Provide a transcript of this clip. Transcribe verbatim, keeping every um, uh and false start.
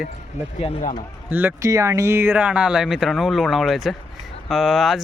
Lucky आणि Rana. Lucky आणि राणा आलाय मित्रांनो लोणावळ्याचं. अं, आज.